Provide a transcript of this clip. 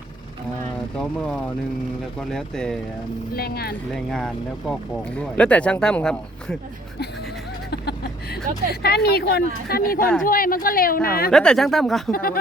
ต่อหม้อหนึ่งแล้วก็แล้วแต่ แรงงาน แรงงานแล้วก็ของด้วย แล้วแต่ช่างตั้มครับ ถ้ามีคนช่วยมันก็เร็วนะ แล้วแต่ช่างตั้มครับ